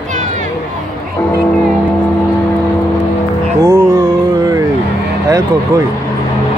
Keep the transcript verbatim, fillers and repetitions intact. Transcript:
Uy, ayan Cocoy.